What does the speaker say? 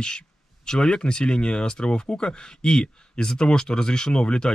Человек, население островов Кука, и из-за того, что разрешено влетать